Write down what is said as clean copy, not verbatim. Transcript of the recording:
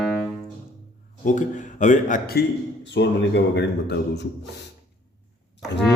Okay, હવે આખી સ્વર મલ્લિકા વગાડીને બતાવતો છું. રે.